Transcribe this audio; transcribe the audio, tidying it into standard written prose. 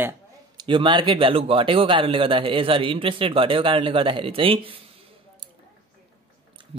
यो market value घटेको कारणले गर्दाखेरि, ए sorry, interest rate घटेको कारणले गर्दाखेरि चाहिँ।